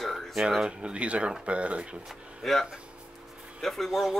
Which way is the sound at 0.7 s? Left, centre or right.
Centre.